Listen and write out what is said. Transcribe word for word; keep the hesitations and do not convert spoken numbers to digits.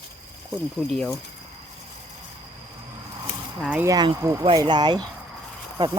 คนผู้เดียว หลายอย่างปลูกไว้หลาย ปัด